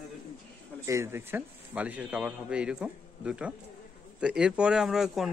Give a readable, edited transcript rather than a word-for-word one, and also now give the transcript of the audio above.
এই দেখছেন বালিশের কাভার হবে এইরকম দুটো। তো এরপরে আমরা কোন